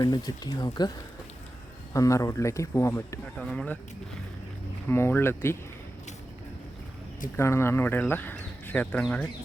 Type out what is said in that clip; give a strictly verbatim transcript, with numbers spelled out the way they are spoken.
വീണ്ടും ചുറ്റി നമുക്ക് വന്ന റോഡിലേക്ക് പോകാൻ പറ്റും കേട്ടോ. നമ്മൾ മുകളിലെത്തി. ഈ കാണുന്നതാണ് ഇവിടെയുള്ള ക്ഷേത്രങ്ങൾ.